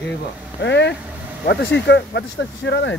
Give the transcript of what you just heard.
私たち知らない。